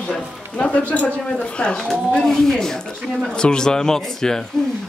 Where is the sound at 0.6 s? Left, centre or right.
Left.